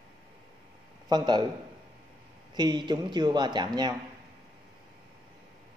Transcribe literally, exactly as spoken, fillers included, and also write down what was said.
Phân tử khi chúng chưa va chạm nhau.